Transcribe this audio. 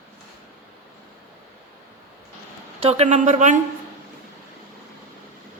Token number 1.